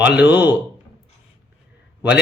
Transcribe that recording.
వాళ్ళు.